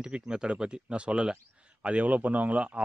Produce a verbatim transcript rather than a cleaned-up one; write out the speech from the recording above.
Scientific மெத்தடை பற்றி நான் சொல்லலை. அது எவ்வளோ பண்ணுவாங்களோ.